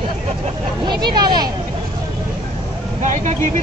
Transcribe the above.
घी भी डाला है। गाय का घी भी।